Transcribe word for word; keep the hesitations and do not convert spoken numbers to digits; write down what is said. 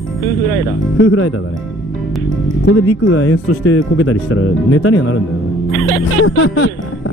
夫婦ライダー。夫婦ライダーだね。ここでリクがエンストしてこけたりしたらネタにはなるんだよね。